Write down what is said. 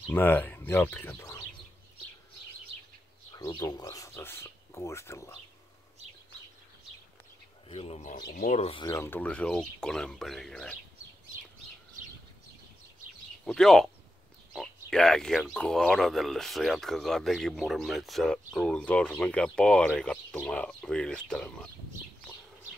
Näin, jatketaan. Rutun kanssa tässä kuistellaan. Ilmaa kun morsian tuli se ukkonen perkele. Mut joo, jääkiekkoa odotellessa jatkakaa tekin murmeet siellä ruudun toisessa. Menkää baariin katsomaan ja fiilistelemään.